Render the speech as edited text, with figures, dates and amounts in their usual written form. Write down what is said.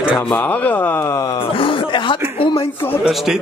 Tamara! Er hat, oh mein Gott! Da steht